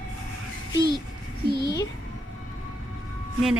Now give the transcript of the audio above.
B E. Не.